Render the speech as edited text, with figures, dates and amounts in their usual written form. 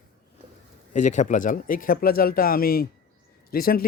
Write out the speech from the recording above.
এই যে খেপলা জাল, এই খেপলা জালটা আমি রিসেন্টলি।